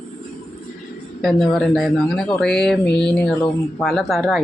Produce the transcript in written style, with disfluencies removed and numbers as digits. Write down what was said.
എന്ന് പറയുന്നുണ്ടായിരുന്നു. അങ്ങനെ കുറേ മീനുകളും പലതരം.